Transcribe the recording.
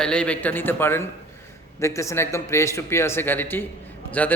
চাইলে এই বাইকটা নিতে পারেন। দেখতেছেন একদম ফ্রেশ টুপি আছে গাড়িটি। যাদের।